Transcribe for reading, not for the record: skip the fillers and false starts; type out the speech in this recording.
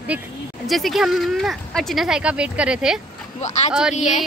देख, जैसे कि हम अर्चना साई का वेट कर रहे थे, वो आ और ये।